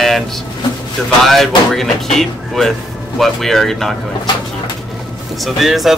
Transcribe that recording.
And divide what we're going to keep with what we are not going to keep. So these are